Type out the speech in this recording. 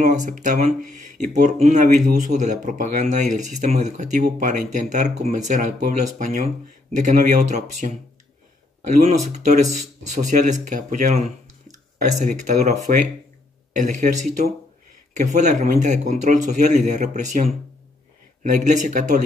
Lo aceptaban y por un hábil uso de la propaganda y del sistema educativo para intentar convencer al pueblo español de que no había otra opción. Algunos sectores sociales que apoyaron a esta dictadura fue el ejército, que fue la herramienta de control social y de represión, la Iglesia Católica.